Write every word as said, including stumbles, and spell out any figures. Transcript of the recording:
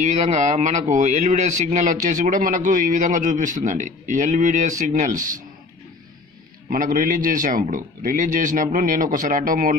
ఈ విధంగా మనకు ఎల్విడిఎస్ సిగ్నల్ వచ్చేసి కూడా మనకు ఈ విధంగా చూపిస్తుందండి. ఎల్విడిఎస్ సిగ్నల్స్ మనకు రిలీజ్ చేసాము. ఇప్పుడు రిలీజ్ చేసినప్పుడు నేను ఒకసారి ఆటో మోడ్.